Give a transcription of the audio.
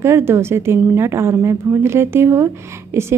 कर 2 से 3 मिनट और मैं भून लेती हूँ। इसे।